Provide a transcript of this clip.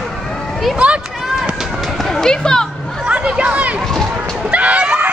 Pojď! Fifo! Tady dělej!